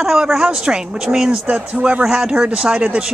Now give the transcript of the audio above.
However, house trained, which means that whoever had her decided that she